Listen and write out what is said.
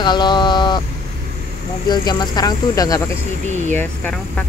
Kalau mobil zaman sekarang tuh udah nggak pakai CD ya, sekarang pakai.